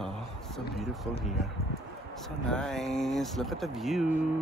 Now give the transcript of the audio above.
So beautiful here. So nice. Look at the view.